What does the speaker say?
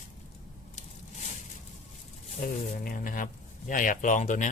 เออเนี่ยนะครับอยากลองตัวเนี้ย